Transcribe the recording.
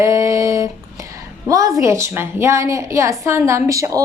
Vazgeçme. Yani ya senden bir şey